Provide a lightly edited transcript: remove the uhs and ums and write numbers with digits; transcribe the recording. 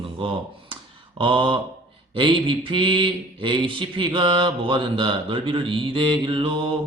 거. ABP, ACP가 뭐가 된다? 넓이를 2대 1로.